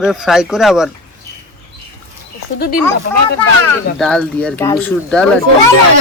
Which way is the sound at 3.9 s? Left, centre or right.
Centre.